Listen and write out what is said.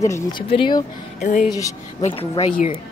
Did a YouTube video and they just like right here.